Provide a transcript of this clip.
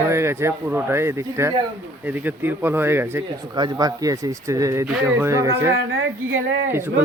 হয়ে গেছে পুরোটাই, এদিকটা এদিকে তিরপল হয়ে গেছে, কিছু কাজ বাকি আছে স্টেজের এদিকে হয়ে গেছে। কিছুক্ষণ।